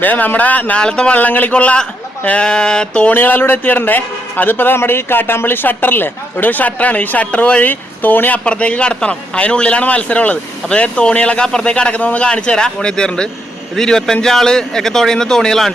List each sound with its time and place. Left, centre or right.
0.0 s a man's voice: left
0.8 s speech: centre
1.1 s a man's voice: left
3.1 s a man's voice: left
8.4 s a man's voice: centre